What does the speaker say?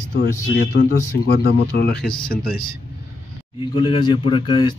Esto sería todo entonces en cuanto a Motorola G60S. Bien, colegas, ya por acá.